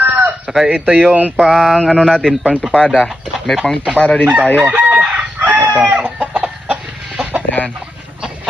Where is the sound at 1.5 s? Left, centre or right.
Centre.